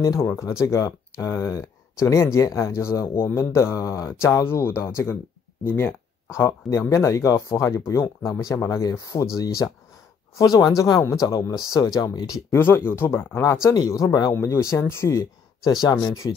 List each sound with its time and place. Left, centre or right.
0.0 s speech: left
12.5 s speech: left
13.7 s speech: left
14.3 s speech: left
15.6 s speech: left